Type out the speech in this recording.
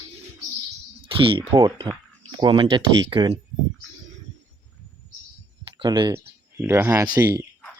ถี่โพดครับ กลัวมันจะถี่เกิน ก็เลยเหลือห้าซี่